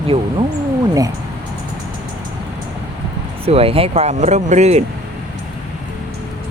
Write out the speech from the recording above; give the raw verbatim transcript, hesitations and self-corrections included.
อยู่นู่นเนี่ย สวยให้ความร่มรื่น